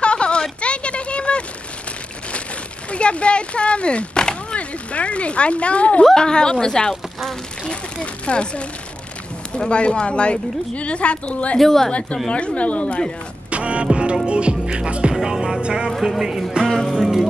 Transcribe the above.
Oh, dang it, Ahima. We got bad timing. Come on, it's burning. I know. I have one. It's out. Can you put this one? Somebody want to light? You just have to let the marshmallow light up. By the ocean, I spend all my time committing crimes.